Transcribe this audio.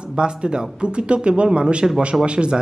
বাঁচতে দাও। প্রকৃত কেবল মানুষের বসবাসের।